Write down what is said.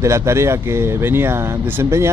De la tarea que venía desempeñando.